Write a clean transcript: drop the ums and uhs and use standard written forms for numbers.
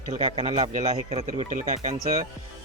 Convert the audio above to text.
विठ्ठल काकांना लाभलेला आहे. खरं तर विठ्ठल काकांचं.